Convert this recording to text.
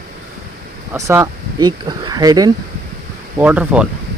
असा एक हायडन वॉटरफॉल.